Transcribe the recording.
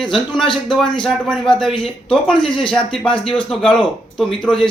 જંતુનાશક દવાની છાંટવાની વાત આવી છે, તો પણ જે છે 4થી 5 દિવસનો ગાળો તો મિત્રો જે.